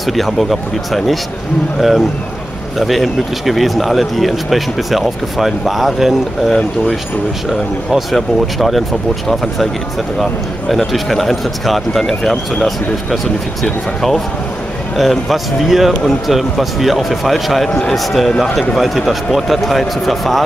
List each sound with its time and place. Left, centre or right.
0.0 s speech: centre
7.9 s speech: centre
10.7 s speech: centre